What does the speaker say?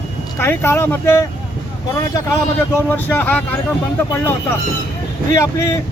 काही काळामध्ये, कोरोनाच्या काळामध्ये 2 वर्ष हा कार्यक्रम बंद पडला होता. ही आपली.